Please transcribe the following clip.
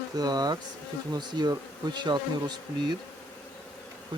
Так, тут у нас є печатний розплід.